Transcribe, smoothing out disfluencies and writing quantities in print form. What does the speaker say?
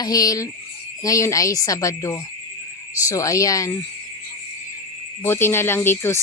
Dahil ngayon ay Sabado. So ayan. Buti na lang dito.